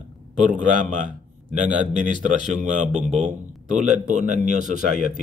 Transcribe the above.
programa ng Administrasyong Bongbong tulad po ng New Society.